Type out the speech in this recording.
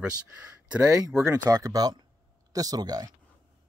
Today, we're going to talk about this little guy.